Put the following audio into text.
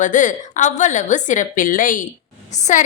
அவ்வளவு சிறப்பில்லை. சரி.